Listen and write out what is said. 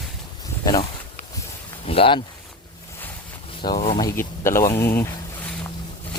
Ano? Ang gaan. So mahigit 2